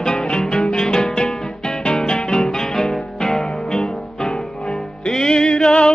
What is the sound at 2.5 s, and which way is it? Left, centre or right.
Music, centre.